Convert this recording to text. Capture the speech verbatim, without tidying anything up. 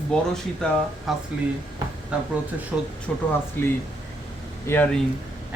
বড় সীতা হাসলি, তারপর হচ্ছে ছোট হাসলি, ইয়ারিং।